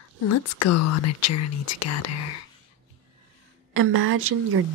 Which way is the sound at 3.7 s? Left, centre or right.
Right.